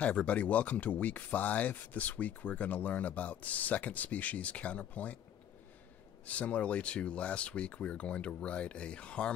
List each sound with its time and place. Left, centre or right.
0.0 s speech: left
6.2 s speech: left